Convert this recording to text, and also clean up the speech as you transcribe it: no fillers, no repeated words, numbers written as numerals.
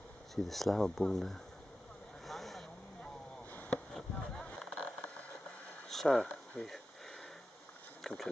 See the slower bull there. So we've come to